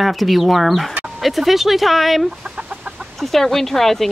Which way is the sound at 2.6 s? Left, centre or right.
Centre.